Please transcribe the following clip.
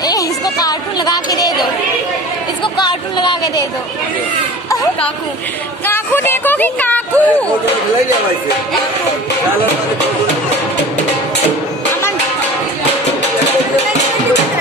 ए, इसको कार्टून लगा के दे दो, इसको कार्टून लगा के दे दो। काकू काकू देखोगी काकू।